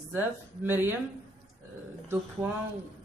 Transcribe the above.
بزاف. مريم deux points.